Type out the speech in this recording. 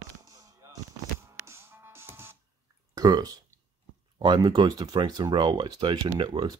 Curse. I am the ghost of Frankston Railway Station Network's.